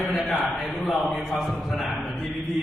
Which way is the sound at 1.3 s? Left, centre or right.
Centre.